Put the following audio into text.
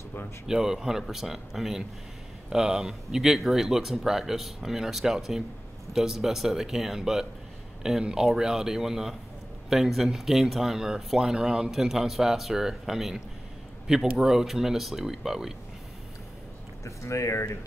A bunch. Yo, 100%. I mean, you get great looks in practice. I mean, our scout team does the best that they can, but in all reality, when the things in game time are flying around 10 times faster, I mean, people grow tremendously week by week. The familiarity.